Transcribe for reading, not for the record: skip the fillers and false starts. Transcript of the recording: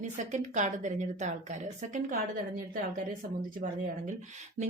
ഇനി second card തിരഞ്ഞെടുത്ത ആൾക്കാരെ സംബന്ധിച്ച് പറയുകയാണെങ്കിൽ.